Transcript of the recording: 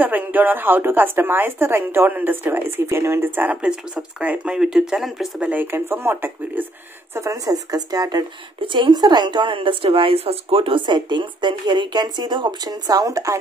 The ringtone or how to customize the ringtone in this device. If you are new in this channel, please do subscribe my YouTube channel and press the bell icon for more tech videos. So friends, let's get started. To change the ringtone in this device, first go to settings. Then here you can see the option sound and